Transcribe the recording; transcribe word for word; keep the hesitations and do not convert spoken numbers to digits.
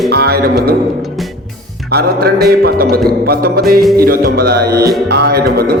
ആയിരം വന്നു. അറുപത്തിരണ്ട് പത്തൊമ്പത് പത്തൊമ്പത് ഇരുപത്തൊമ്പതായി ആയിരം വന്നു.